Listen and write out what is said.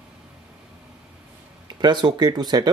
Press OK to set up.